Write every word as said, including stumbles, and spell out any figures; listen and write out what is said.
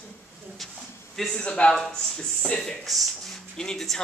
This is about specifics. You need to tell